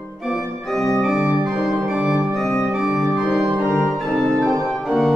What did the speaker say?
(no speech)